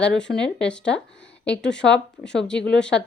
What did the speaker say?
আদা রসুনের পেস্টটা একটু সব সবজিগুলোর সাথে।